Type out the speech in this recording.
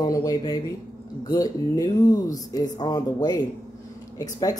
On the way, baby. Good news is on the way. Expect